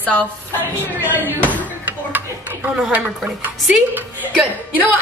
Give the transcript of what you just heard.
Self. I didn't even realize you were recording. I don't know how I'm recording. See? Good. You know what?